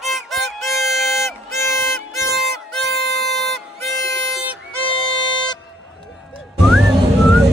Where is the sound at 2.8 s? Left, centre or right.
Right.